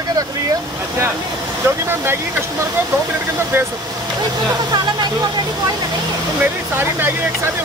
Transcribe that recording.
रख ली है। अच्छा। जो कि मैं मैगी कस्टमर को 2 मिनट के अंदर दे सकूँ। तो इसमें तो मसाला Maggi already boil है नहीं? तो मेरी सारी मैगी एक साथ ही।